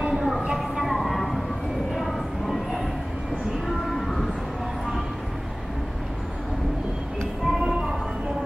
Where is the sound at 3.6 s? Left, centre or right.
Centre.